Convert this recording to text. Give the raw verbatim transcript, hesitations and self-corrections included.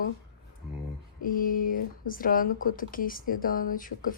Ну. І зранку такий сніданочок.